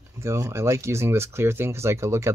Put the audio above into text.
Go. I like using this clear thing because I could look at